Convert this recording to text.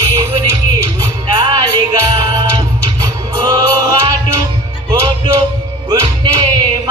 ఉనికి ఉండాలిగా. ఓ ఆటు పోటు గుండె.